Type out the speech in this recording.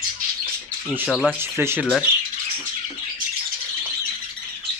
İnşallah çiftleşirler.